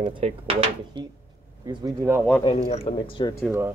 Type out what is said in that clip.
Going to take away the heat because we do not want any of the mixture to